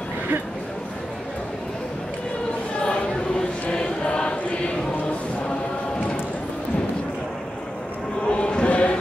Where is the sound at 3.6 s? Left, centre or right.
Left.